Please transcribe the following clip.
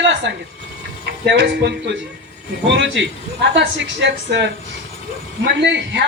सांगितलं. त्यावेळेस पंतोजी गुरुजी, आता शिक्षक सर म्हणले ह्या.